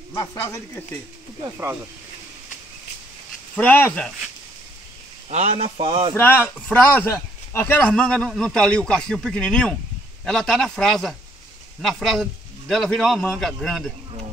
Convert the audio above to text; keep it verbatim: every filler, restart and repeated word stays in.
Mas frasa de crescer. O que é frasa? Frasa. Ah, na fase. Fra, frasa. Aquelas mangas não, não tá ali o cachinho pequenininho? Ela tá na frasa. Na frasa dela vira uma manga grande.